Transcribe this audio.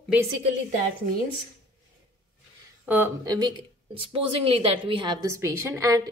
Basically that means we supposingly that we have this patient and